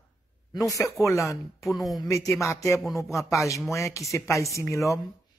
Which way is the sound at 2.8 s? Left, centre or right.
Centre.